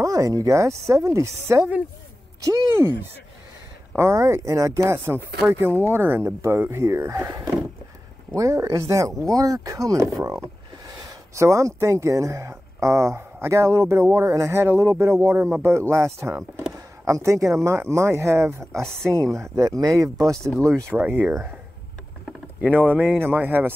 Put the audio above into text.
Fine, you guys, 77? Jeez. All right, and I got some freaking water in the boat here. Where is that water coming from? So I'm thinking, I got a little bit of water, and I had a little bit of water in my boat last time. I'm thinking I might have a seam that may have busted loose right here. You know what I mean? I might have a